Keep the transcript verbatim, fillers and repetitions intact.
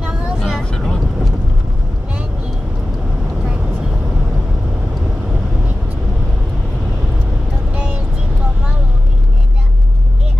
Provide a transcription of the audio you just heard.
Nahoře. Ne, už je dole. Není. Tati. To, kde jezdí pomalu, i, i, i.